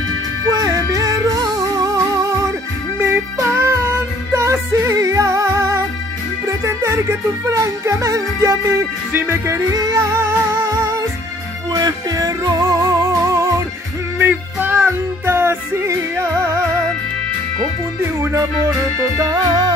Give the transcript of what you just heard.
Fue mi error, mi fantasía, pretender que tú francamente a mí si me querías. Fue mi error, mi fantasía, confundí un amor total.